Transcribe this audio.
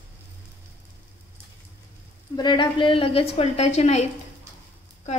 Bread आपल्याला लगेच पलटायचे नाहीत.